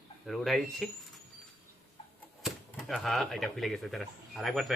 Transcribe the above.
উঠাই দিচ্ছি। হ্যাঁ, এটা খুলে গেছে, তারা আর একবার।